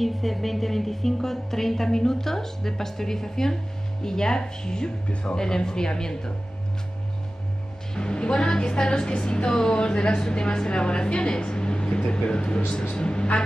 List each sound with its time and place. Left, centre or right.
0.0 s music: centre
5.0 s speech: left
5.3 s music: centre
7.9 s a woman's voice: left